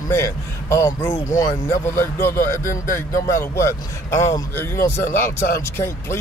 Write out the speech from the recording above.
Man. Rule one, never let no, at the end of the day, no matter what. You know what I'm saying? A lot of times you can't please.